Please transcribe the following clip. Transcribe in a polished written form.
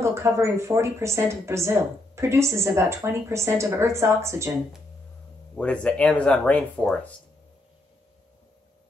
Covering 40% of Brazil, produces about 20% of Earth's oxygen. What is the Amazon rainforest?